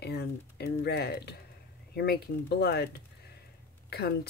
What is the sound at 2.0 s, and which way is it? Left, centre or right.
Speech, left.